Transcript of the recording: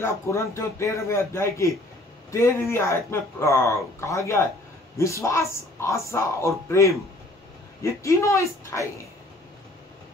कुरिन्थियों 13वें अध्याय की 13वीं आयत में कहा गया है, विश्वास, आशा और प्रेम, ये तीनों स्थायी हैं।